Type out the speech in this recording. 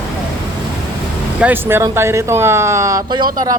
Guys, meron tayo rito ng Toyota.